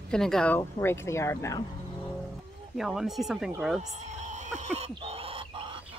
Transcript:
Gonna go rake the yard now. Y'all want to see something gross?